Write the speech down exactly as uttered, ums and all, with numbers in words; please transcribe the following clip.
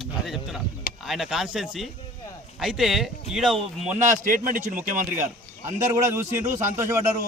అదే చెప్తున్నా, ఆయన కాన్స్టిట్యున్సీ. అయితే ఈడ మొన్న స్టేట్మెంట్ ఇచ్చిండు ముఖ్యమంత్రి గారు, అందరు కూడా చూసిండ్రు, సంతోషపడ్డారు.